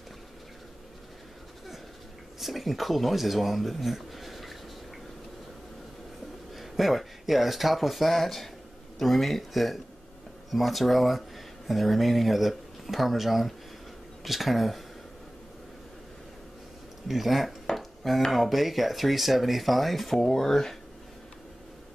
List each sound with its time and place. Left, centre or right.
2.4 s speech: centre
6.5 s speech: centre
17.1 s dishes: centre
18.3 s speech: centre